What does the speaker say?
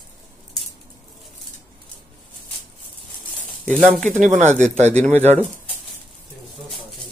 इस्लाम कितनी बना देता है दिन में झाड़ू?